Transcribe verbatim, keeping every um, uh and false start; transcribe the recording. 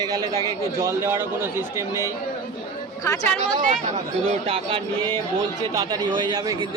গেলে তাকে একটু জল দেওয়ারও কোনো সিস্টেম নেই। খাঁচার মধ্যে শুধু টাকা নিয়ে বলছে তাড়াতাড়ি হয়ে যাবে, কিন্তু।